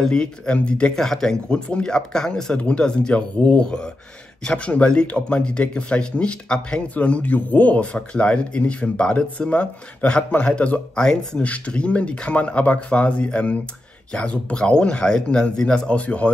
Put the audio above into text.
Überlegt, die Decke hat ja einen Grund, warum die abgehangen ist. Darunter sind ja Rohre. Ich habe schon überlegt, ob man die Decke vielleicht nicht abhängt, sondern nur die Rohre verkleidet, ähnlich wie im Badezimmer. Dann hat man halt da so einzelne Striemen, die kann man aber quasi ja, so braun halten. Dann sehen das aus wie Holz.